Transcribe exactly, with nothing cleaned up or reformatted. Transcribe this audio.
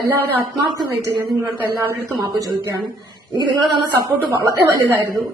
എല്ലാവരും ആത്മാർത്ഥമായിട്ട് ഞാൻ നിങ്ങളടുത്ത് എല്ലാവരുടെ അടുത്തും മാപ്പ് ചോദിക്കുകയാണ്. എനിക്ക് നിങ്ങൾ തന്ന സപ്പോർട്ട് വളരെ വലുതായിരുന്നു.